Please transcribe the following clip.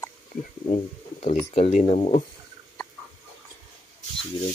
Kali-kali na mo. Sige lang.